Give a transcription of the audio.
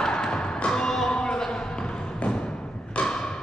ごめんなさい。